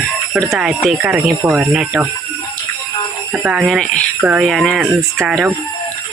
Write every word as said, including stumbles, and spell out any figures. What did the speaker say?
ഇവിടെ താഴത്തേക്ക് ഇറങ്ങി പോരണം കേട്ടോ. അപ്പോൾ അങ്ങനെ ഇപ്പോൾ ഞാൻ നിസ്കാരം.